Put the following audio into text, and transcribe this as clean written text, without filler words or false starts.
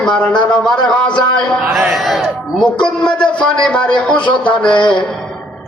Mare né no mare hoó sai? Mukót mazé faní mari húcot ane.